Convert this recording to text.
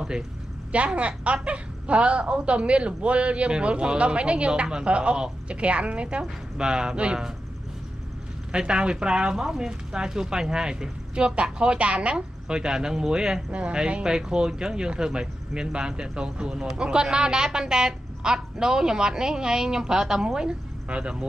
ទេ? ចាស់ថ្ងៃអត់ទេប្រើអូសតែមានរវល់យើងរវល់ធំដុំអីហ្នឹងយើងដាក់ប្រើអុសចក្រាននេះទៅ។ បាទបាទហើយតាំងពីប្រើមកមានតាជួបបញ្ហាអីទេ? ជួបតាខូចតាហ្នឹង។ ខូចតាហ្នឹងមួយហ៎ហើយពេលខូចអញ្ចឹងយើងធ្វើម៉េចមានបានតាក់ទងសួរនាំ? គាត់មកដែរប៉ុន្តែអត់ដូរខ្ញុំអត់នេះហើយខ្ញុំប្រើតែមួយណា។ ប្រើតែមួយ។